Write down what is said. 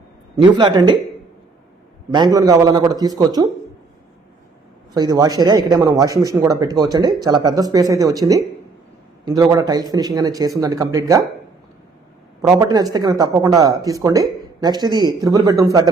New flat అండి. Bank loan కావాలన్నా కూడా తీసుకోవచ్చు. సో ఇది వాష్ ఏరియా. ఇక్కడే మనం వాషింగ్ మిషన్ కూడా పెట్టుకోవచ్చు అండి. చాలా పెద్ద స్పేస్ అయితే వచ్చింది. ఇందులో కూడా టైల్స్ ఫినిషింగ్ అనేది చేసిందండి కంప్లీట్గా. ప్రాపర్టీ నచ్చితే కనుక తప్పకుండా తీసుకోండి. నెక్స్ట్ ఇది triple bedroom flat.